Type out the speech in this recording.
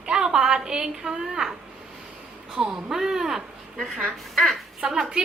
9 บาทเองค่ะ หอมมากนะคะอ่ะสำหรับคลิป